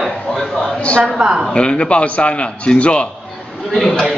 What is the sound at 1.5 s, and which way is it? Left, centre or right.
Speech, left.